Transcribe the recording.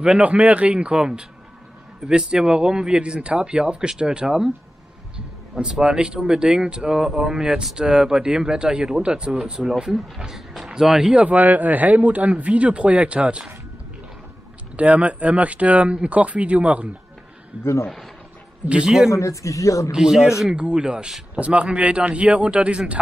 Wenn noch mehr Regen kommt, wisst ihr, warum wir diesen Tarp hier aufgestellt haben? Und zwar nicht unbedingt, um jetzt bei dem Wetter hier drunter zu laufen, sondern hier, weil Helmut ein Videoprojekt hat. Er möchte ein Kochvideo machen. Genau. Wir kochen jetzt Gehirngulasch. Gehirngulasch. Das machen wir dann hier unter diesem Tarp.